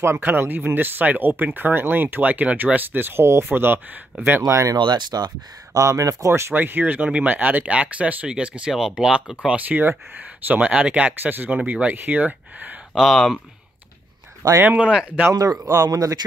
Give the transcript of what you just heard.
Why I'm kind of leaving this side open currently until I can address this hole for the vent line and all that stuff. And of course, right here is going to be my attic access. So you guys can see I have a block across here. So my attic access is going to be right here. I am going to, down the, when the electrician